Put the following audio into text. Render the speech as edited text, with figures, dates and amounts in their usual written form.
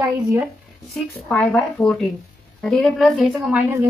Is here 6 pi by 14. आता इथे plus घ्यायचं का मायनस?